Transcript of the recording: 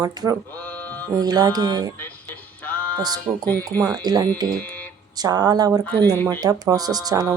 Water, ఇలాగే పసుపు, కుంకుమ ఇలాంటి చాలా వరకు ఉందన్నమాట. ప్రాసెస్ చాలా.